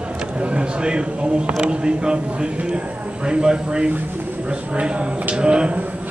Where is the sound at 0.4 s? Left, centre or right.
Right.